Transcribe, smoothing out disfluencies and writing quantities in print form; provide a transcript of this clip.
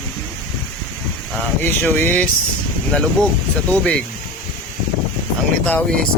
Ang issue is nalubog sa tubig. Ang litaw is